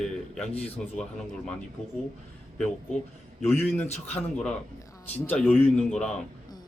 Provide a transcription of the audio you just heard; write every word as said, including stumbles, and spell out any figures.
양의지 선수가 하는 걸 많이 보고 배웠고 여유 있는 척 하는 거랑 진짜 여유 있는 거랑. 음.